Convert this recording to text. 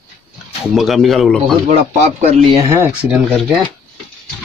बहुत बड़ा पाप कर लिए हैं एक्सीडेंट करके।